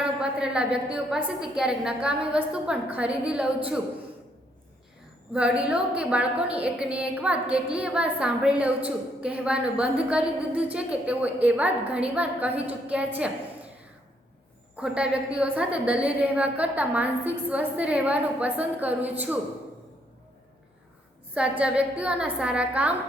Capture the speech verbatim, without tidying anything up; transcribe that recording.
પાથરેલા વ્યક્તિઓ પાસેથી ક્યારેક નકામી વસ્તુ પણ ખરીદી લઉં છું. વડીલો કે બાળકોની એકની એક વાત કેટલીય વાર સાંભળી લઉં છું. કહેવાનું બંધ કરી દીધું છે કે તેઓ એ વાત ઘણીવાર કહી ચૂક્યા છે. ખોટા વ્યક્તિઓ સાથે દલીલ રહેવા કરતાં માનસિક સ્વસ્થ રહેવાનું પસંદ કરું છું. સાચા વ્યક્તિઓના સારા કામ.